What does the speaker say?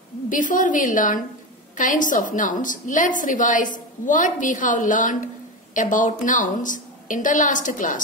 Before we learn kinds of nouns, let's revise what we have learned about nouns in the last class.